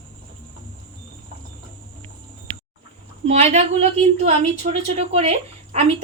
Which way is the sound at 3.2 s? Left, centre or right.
Right.